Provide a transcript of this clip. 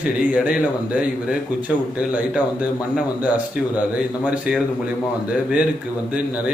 செடி இடையில வந்து இவர் குச்சை விட்டு லைட்டாக வந்து மண்ணை வந்து அசைச்சு விடுறாரு. இந்த மாதிரி செய்யறது மூலியமா வந்து வேருக்கு வந்து நிறைய.